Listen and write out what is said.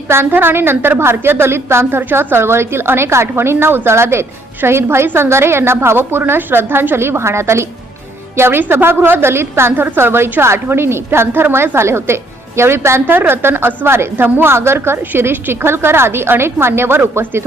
Panther आणि नंतर भारतीय दलित पॅन्थरच्या चळवळीतील अनेक आठवणींना उजाळा देत शहीद भाई संगारे यांना भावपूर्ण श्रद्धांजली वाहण्यात आली. यावेळी सभागृह दलित पॅन्थर चळवळीच्या आठवणींनी पॅन्थरमय झाले होते. यावेळी पॅन्थर रतन अस्वारे, धम्मू आगरकर, शिरीष चिखलकर आदी अनेक मान्यवर उपस्थित.